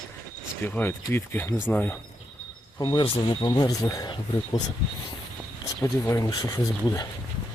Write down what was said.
Співають квітки, не знаю. Померзли, не померзли абрикоси. Сподіваємось, що щось буде.